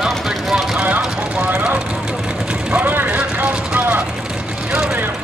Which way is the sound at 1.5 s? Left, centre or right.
Right.